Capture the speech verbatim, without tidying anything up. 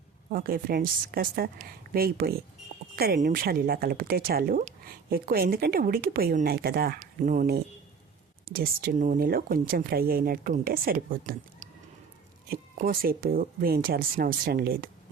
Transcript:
Okay friends, కాస్త వేగిపోయాయి. ఒక్క రెండు నిమిషాలు ఇలా కలిపితే చాలు. ఎక్కువ ఎందుకంటే ఉడికిపోయి ఉన్నాయి కదా. నూనె జస్ట్ నూనెలో కొంచెం ఫ్రై అయినట్టు ఉంటే సరిపోతుంది. ఎక్కువసేపు వేయించాల్సిన అవసరం లేదు.